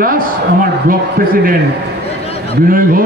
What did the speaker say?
Plus আমার block president বিনয় ঘোষ।